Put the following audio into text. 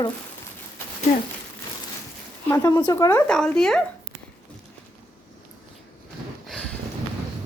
হ্যাঁ, মাথা মুছো করো তাওয়াল দিয়ে।